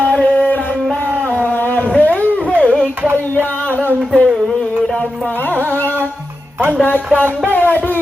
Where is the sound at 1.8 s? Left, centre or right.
Left.